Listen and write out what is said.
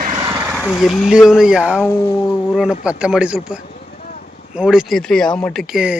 ಎಲ್ಲಿ ಅವನು ಯಾವ ಊರನ್ನು ಪತ್ತೆ ಮಾಡಿ ಸ್ವಲ್ಪ ನೋಡಿ ಸ್ನೇಹಿತರೆ, ಯಾವ ಮಟ್ಟಕ್ಕೆ.